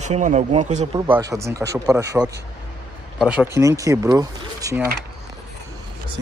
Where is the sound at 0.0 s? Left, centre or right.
Right.